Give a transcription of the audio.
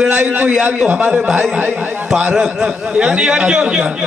लड़ाई को या तो हमारे भाई पारथ यानी अर्जुन।